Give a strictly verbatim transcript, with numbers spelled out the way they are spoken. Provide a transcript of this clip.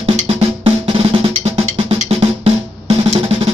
(no speech)